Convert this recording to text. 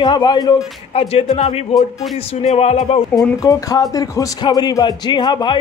हाँ भाई लोग, जितना भी भोजपुरी सुने वाला बा उनको खातिर खुशखबरी बा। जी हाँ भाई।